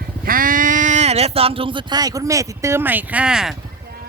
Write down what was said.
ค่ะเหลือสองถุงสุดท้ายคุณแม่สิตื้อใหม่ค่ะ จ้า